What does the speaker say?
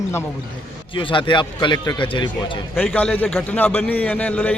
નમો બુદ્ધાય. સાથે આપ કલેક્ટર કચેરી પહોંચે. ગઈકાલે જે ઘટના બની એને લઈને.